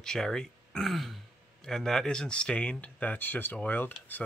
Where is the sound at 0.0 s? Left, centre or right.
Centre.